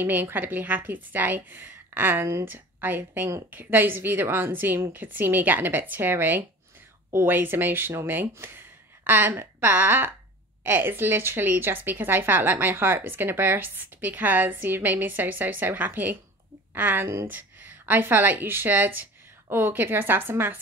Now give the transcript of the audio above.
Me incredibly happy today, and I think those of you that were on Zoom could see me getting a bit teary. Always emotional me. But it is literally just because I felt like my heart was going to burst because you've made me so, so, so happy. And I felt like you should all give yourselves a massive